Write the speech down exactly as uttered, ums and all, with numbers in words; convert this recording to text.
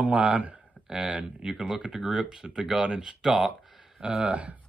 Online, and you can look at the grips that they got in stock. Uh,